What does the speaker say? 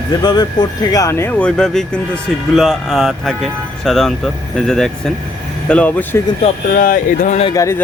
যেভাবে পোর্ট থেকে আনে ওইভাবেই কিন্তু সিটগুলো থাকে সাধারণত, এই যে দেখছেন। তাহলে অবশ্যই কিন্তু আপনারা এই ধরনের গাড়ি।